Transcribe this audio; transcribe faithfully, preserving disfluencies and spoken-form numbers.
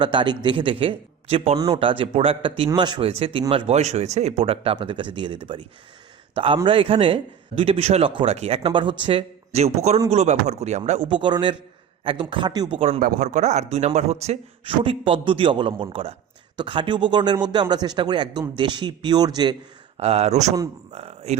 তারিখ দেখে দেখে যে পণ্যটা, যে প্রোডাক্টটা তিন মাস হয়েছে, তিন মাস বয়স হয়েছে, এই প্রোডাক্টটা আপনাদের কাছে দিয়ে দিতে পারি। তো আমরা এখানে দুইটা বিষয় লক্ষ্য রাখি। এক নম্বর হচ্ছে যে উপকরণগুলো ব্যবহার করি আমরা, উপকরণের একদম খাঁটি উপকরণ ব্যবহার করা। আর দুই নম্বর হচ্ছে সঠিক পদ্ধতি অবলম্বন করা। তো খাঁটি উপকরণের মধ্যে আমরা চেষ্টা করি একদম দেশি পিওর যে রসুন, এই।